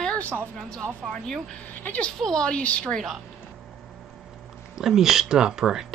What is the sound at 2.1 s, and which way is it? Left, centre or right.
Speech, centre.